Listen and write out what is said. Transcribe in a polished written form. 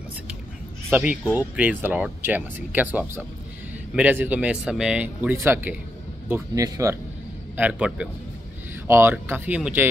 मसीह की। सभी को प्रेज the Lord, जय मसीह। कैसे हो आप सब? मेरे अजीज़ों, मैं इस समय उड़ीसा के भुवनेश्वर एयरपोर्ट पे हूँ और काफ़ी मुझे।